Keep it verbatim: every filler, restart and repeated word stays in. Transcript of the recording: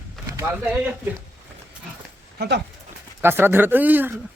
थांब थांब. कासरा धरत. ऐ, यार.